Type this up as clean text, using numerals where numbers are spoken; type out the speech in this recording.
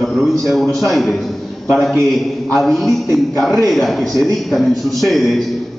La provincia de Buenos Aires, para que habiliten carreras que se dictan en sus sedes.